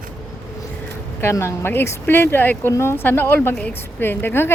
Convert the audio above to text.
Kanang mag-explain ra ay kuno, sana all mag-explain. Daghan.